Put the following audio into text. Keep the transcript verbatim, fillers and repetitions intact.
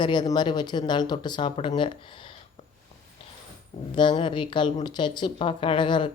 கறி அது மாதிரி வச்சுருந்தாலும் தொட்டு சாப்பிடுங்க. இதாங்க ரீகால் முடிச்சாச்சு. பார்க்க அழகாக இருக்குது.